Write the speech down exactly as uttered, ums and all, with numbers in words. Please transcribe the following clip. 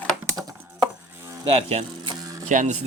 Derken kendisi.